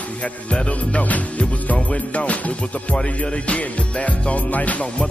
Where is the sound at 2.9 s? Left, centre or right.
Left.